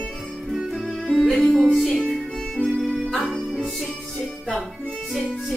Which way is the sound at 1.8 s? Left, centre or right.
Centre.